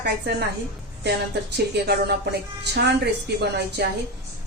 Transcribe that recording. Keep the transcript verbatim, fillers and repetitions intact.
टाकायचं नाही. त्यानंतर छिलके काढून आपण एक छान रेसिपी बनवायची आहे.